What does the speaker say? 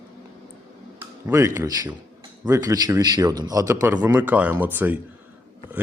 Виключив. Виключив іще один. А тепер вимикаємо цей.